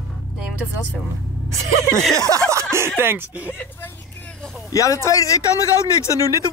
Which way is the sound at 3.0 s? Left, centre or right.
Right.